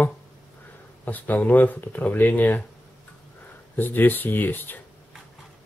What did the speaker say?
Основное фототравление здесь есть.